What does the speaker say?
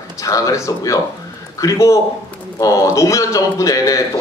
장악을 했었고요. 그리고 노무현 정부 내내.